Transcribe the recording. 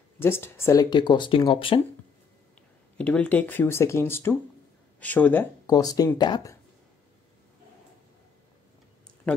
Just select a costing option. It will take few seconds to show the costing tab. Now